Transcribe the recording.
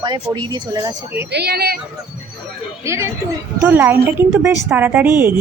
কপালে পরিয়ে দিয়ে চলে গেছে কেক। তো লাইনটা কিন্তু বেশ তাড়াতাড়ি এগিয়ে।